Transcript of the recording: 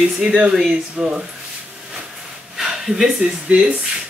It's either ways, but this is this.